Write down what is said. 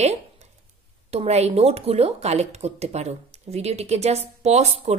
তোমরা এই নোটগুলো কালেক্ট করতে পারো। ভিডিওটিকে জাস্ট পজ করে।